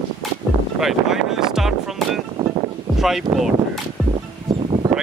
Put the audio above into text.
Right, I will start from the tripod.